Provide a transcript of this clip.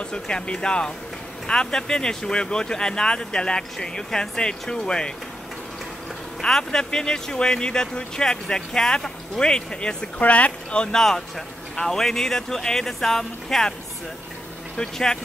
Also can be done. After finish, we'll go to another direction. You can see two way. After finish, we need to check the cap weight is correct or not. We need to add some caps to check.